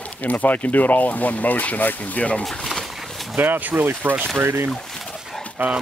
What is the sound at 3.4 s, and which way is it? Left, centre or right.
Speech, right.